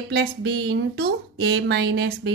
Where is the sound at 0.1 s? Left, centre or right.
Right.